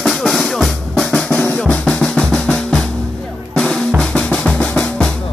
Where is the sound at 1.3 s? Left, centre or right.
Centre.